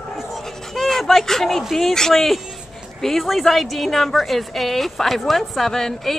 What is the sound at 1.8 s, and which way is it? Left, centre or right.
A woman's voice, centre.